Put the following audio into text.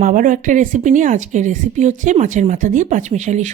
আবারও একটা রেসিপি নিয়ে। আজকের রেসিপি হচ্ছে মাছের মাথা দিয়ে পাঁচমিশালি।